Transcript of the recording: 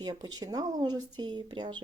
Я починала вже з цієї пряжі.